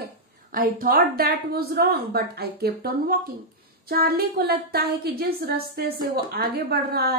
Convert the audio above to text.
I thought that was wrong, but I kept on walking. Charlie को लगता है कि जिस रास्ते से वो आगे बढ़ रहा